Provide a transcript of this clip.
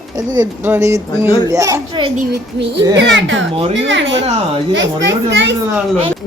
ഇത് ready with me ഇല്ല. Get ready with me. Muriyur ഇവിടെ, ആ, ശരിയാ, മൊറയൂർ ചെന്നതാണല്ലോ.